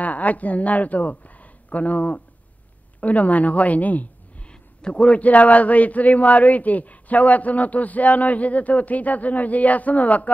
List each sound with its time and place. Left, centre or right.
0.0 s a man's voice: left
4.5 s a man's voice: left